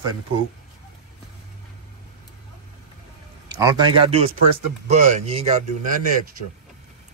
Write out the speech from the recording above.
For me, Poop. Only thing you gotta do is press the button. You ain't gotta do nothing extra.